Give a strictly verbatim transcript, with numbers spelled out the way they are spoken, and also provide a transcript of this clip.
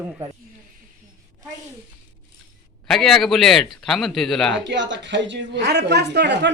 खा की अगं बुलेट, खा म्हणतोय तुला. की आता खायची. अरे पाच तोडा.